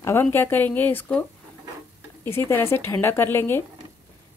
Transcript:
अब हम क्या करेंगे, इसको इसी तरह से ठंडा कर लेंगे।